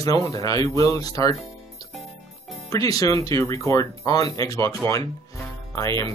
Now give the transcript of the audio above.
Know that I will start pretty soon to record on Xbox One. I am